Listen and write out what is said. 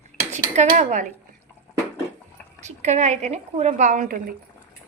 చిక్కగా అవ్వాలి. చిక్కగా అయితేనే కూర బాగుంటుంది.